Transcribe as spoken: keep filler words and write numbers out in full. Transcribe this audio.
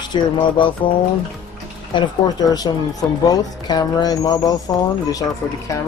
To your mobile phone. And of course there are some from both camera and mobile phone. These are for the camera.